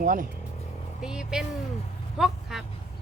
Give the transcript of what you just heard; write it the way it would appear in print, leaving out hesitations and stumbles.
หัวนี่ ตีเป็น6ครับ